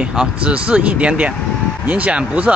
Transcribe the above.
啊，只是一点点，影响不是。